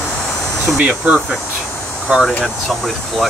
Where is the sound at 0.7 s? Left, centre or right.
Right.